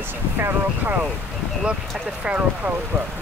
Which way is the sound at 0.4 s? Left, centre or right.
Right.